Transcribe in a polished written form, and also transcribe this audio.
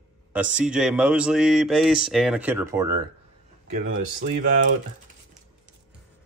A CJ Mosley base, and a Kid Reporter. Get another sleeve out.